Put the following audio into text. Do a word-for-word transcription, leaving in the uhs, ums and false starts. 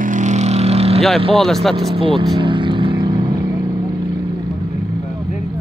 Ja je bale slettes put.